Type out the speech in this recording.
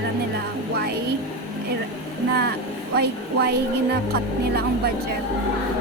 Nila why gina-cut nila ang budget.